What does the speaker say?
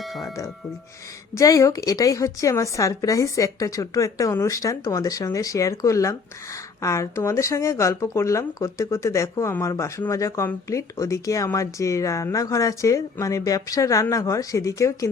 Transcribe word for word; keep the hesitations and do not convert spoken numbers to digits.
খাওয়া দাওয়া করি। যাই হোক, এটাই হচ্ছে আমার সারপ্রাইজ, একটা ছোট্ট একটা অনুষ্ঠান তোমাদের সঙ্গে শেয়ার করলাম আর তোমাদের সঙ্গে গল্প করলাম। করতে করতে দেখো আমার বাসন মাজা কমপ্লিট। ওদিকে আমার যে রান্নাঘর আছে, মানে ব্যবসার রান্নাঘর, সেদিকেও কিন্তু।